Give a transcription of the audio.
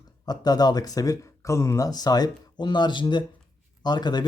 Hatta daha da kısa bir kalınlığına sahip. Onun haricinde arkada bir